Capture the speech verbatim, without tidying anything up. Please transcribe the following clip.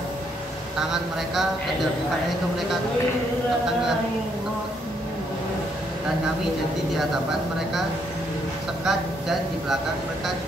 Tangan mereka, tetapi pada itu mereka tertengah, dan kami jadi di hadapan mereka sekat dan di belakang mereka.